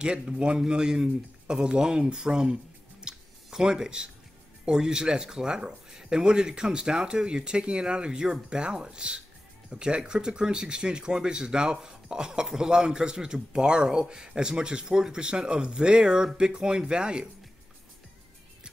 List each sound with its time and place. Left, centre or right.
0.0 s a man's voice: right